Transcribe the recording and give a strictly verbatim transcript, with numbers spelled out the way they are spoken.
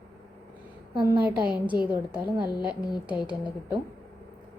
നന്നായിട്ട് അയൺ ചെയ്ത് കൊടുത്താൽ നല്ല നീറ്റായിട്ട് തന്നെ കിട്ടും.